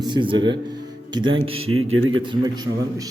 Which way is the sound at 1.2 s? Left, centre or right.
Right.